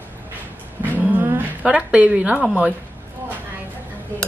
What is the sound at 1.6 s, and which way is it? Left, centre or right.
A woman's voice, centre.